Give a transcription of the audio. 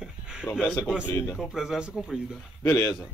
Promessa cumprida. Assim, com promessa cumprida. Beleza.